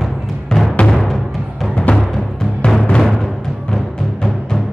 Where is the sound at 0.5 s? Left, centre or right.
Centre.